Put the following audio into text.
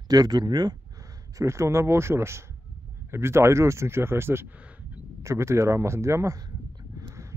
Geri durmuyor. Sürekli onlar boğuşuyorlar. Biz de ayırıyoruz çünkü arkadaşlar, köpek de yara almasın diye ama.